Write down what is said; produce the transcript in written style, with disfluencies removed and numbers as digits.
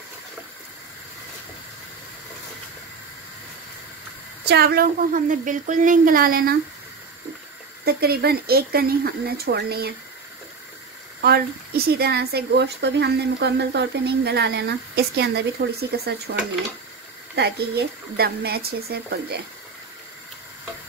चावलों को हमने बिल्कुल नहीं गला लेना, तकरीबन एक कनी हमने छोड़नी है। और इसी तरह से गोश्त को भी हमने मुकम्मल तौर पे नहीं गला लेना, इसके अंदर भी थोड़ी सी कसर छोड़नी है ताकि ये दम में अच्छे से पक जाए।